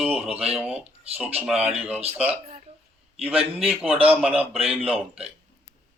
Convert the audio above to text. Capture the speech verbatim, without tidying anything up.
హృదయము, సూక్ష్మ నాడీ వ్యవస్థ, ఇవన్నీ కూడా మన బ్రెయిన్లో ఉంటాయి.